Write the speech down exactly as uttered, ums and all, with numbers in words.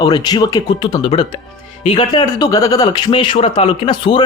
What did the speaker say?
ಅವರ ಜೀವಕ್ಕೆ ಕುತ್ತು ತಂದು ಬಿಡುತ್ತೆ. ಈ ಘಟನೆ ನಡೆದಿದ್ದು ಗದಗದ ಲಕ್ಷ್ಮೇಶ್ವರ ತಾಲೂಕಿನ ಸೂರ.